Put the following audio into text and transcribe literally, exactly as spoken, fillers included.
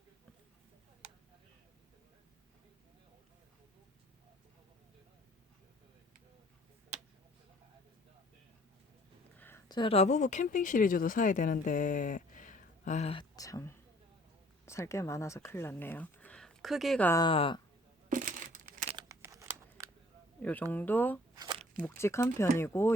제가 라부부 캠핑 시리즈도 사야 되는데 아 참 살 게 많아서 큰일 났네요. 크기가 요 정도 묵직한 편이고.